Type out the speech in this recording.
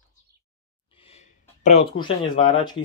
Pre odskúšanie zváračky.